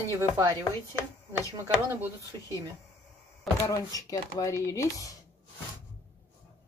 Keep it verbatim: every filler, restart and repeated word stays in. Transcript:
Не выпаривайте, иначе макароны будут сухими. Макарончики отварились.